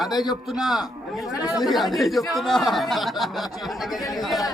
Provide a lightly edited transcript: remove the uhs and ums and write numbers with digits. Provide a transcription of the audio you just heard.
అదే చెప్తున్నా, అదే చెప్తున్నా.